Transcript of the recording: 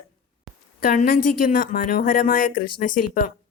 കണ്ണഞ്ചിക്കുന്ന മനോഹരമായ കൃഷ്ണശില്പം.